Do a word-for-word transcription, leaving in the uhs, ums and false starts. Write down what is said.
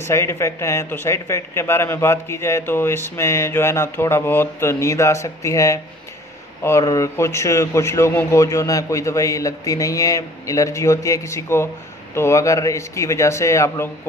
Side effect हैं। तो side effect के बारे में बात की जाए तो इसमें जो है ना थोड़ा बहुत नींद आ सकती है और कुछ कुछ लोगों को जो ना कोई दवाई लगती नहीं है, एलर्जी होती है किसी को। तो अगर इसकी वजह से आप लोगों को।